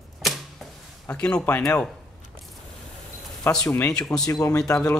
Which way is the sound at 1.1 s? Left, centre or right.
Centre.